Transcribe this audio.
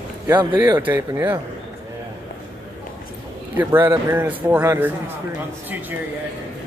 Yeah, I'm videotaping, yeah. Get Brad up here in his 400. I'm too geriatric.